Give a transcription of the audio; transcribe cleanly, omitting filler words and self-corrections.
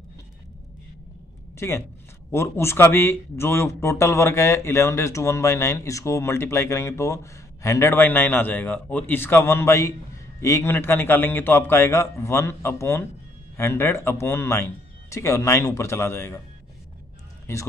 ठीक है। और उसका भी जो टोटल वर्क है 11 raise to 1/9, इसको मल्टीप्लाई करेंगे तो 100/9 आ जाएगा। और इसका 1 बाई 1 मिनट का निकालेंगे तो आपका आएगा 1/100/9, ठीक है, और 9 ऊपर चला जाएगा। इसको।